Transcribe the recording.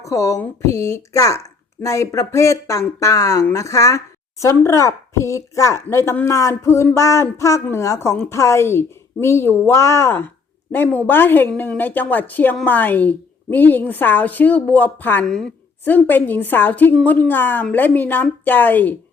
ของผีกะในประเภทต่างๆนะคะสำหรับผีกะในตำนานพื้นบ้านภาคเหนือของไทย มีอยู่ว่า ในหมู่บ้านแห่งหนึ่งในจังหวัดเชียงใหม่ มีหญิงสาวชื่อบัวผัน ซึ่งเป็นหญิงสาวที่งดงามและมีน้ำใจ